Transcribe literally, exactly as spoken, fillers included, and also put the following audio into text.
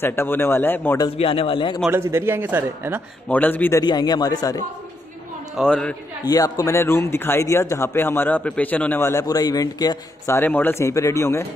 Setup होने वाला है। मॉडल्स भी आने वाले हैं, मॉडल्स इधर ही आएंगे सारे, है ना, मॉडल्स भी इधर ही आएंगे हमारे सारे। और ये आपको मैंने रूम दिखाई दिया जहाँ पे हमारा प्रिपरेशन होने वाला है पूरा इवेंट के, सारे मॉडल्स यहीं पे रेडी होंगे।